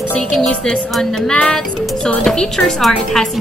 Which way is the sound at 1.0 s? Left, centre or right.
Centre.